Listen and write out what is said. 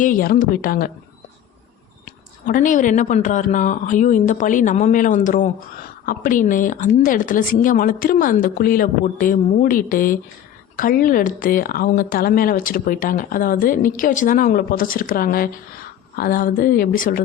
இறந்து போயிட்டாங்க. உடனே இவர் என்ன பண்ணுறாருன்னா, ஐயோ இந்த பழி நம்ம மேலே வந்துடும் அப்படின்னு அந்த இடத்துல சிங்கம்மாளை திரும்ப அந்த குழியில் போட்டு மூடிட்டு கல் எடுத்து அவங்க தலை மேலே வச்சுட்டு போயிட்டாங்க. அதாவது நிற்க வச்சு தானே அவங்கள புதைச்சிருக்கிறாங்க. அதாவது எப்படி சொல்கிறது?